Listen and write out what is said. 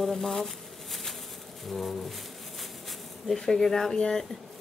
Them up. They figured out yet?